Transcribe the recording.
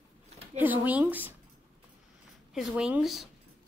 His wings. His wings.